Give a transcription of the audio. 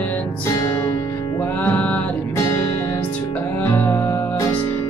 Talk what it means to us.